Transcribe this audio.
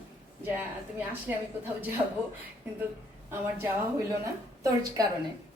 যা তুমি আসলে আমি কোথাও যাব, কিন্তু আমার যাওয়া হইল না তোর কারণে।